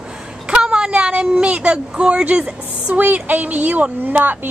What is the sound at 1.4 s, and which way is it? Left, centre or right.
Speech, right.